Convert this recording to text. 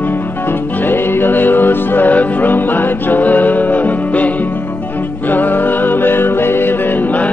Take a little slurp from my jug, babe. Come and live in my